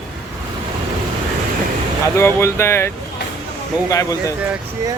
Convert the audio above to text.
आजोबा बोलतायत, भाऊ काय बोलतायत?